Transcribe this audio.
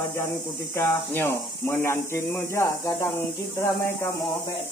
Sajan kutika. Nyo. Meunan cit meujak kadang cit ramé kamoe bèk.